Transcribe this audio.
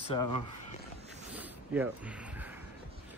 So, yeah.